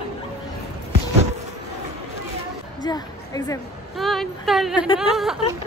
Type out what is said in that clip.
Jah, exam. Ah, entahlah nak.